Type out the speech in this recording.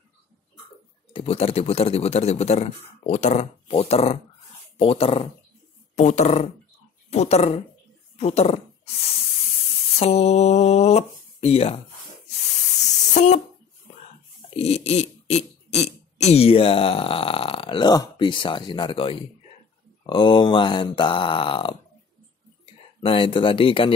Diputar, diputar, diputar, diputar, putar, putar, putar, putar, putar, putar, selep, iya, selep, iya, loh bisa sinar koi. Oh mantap. Nah itu tadi ikan.